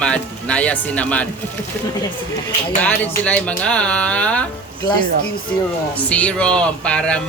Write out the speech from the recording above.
Niacinamide. Naa din sila yung mga Glass skin serum. Serum para.